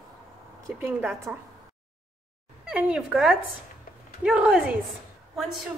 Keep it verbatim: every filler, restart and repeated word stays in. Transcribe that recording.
Keeping that, huh? And you've got your roses. Once you've